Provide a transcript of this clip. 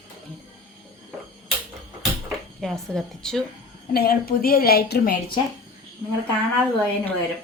Gas കത്തിച്ചു. പിന്നെ ഞങ്ങൾ പുതിയ ലൈറ്റർ മേടിച്ചേ, നിങ്ങൾ കാണാതെ പോയതിന് പകരം.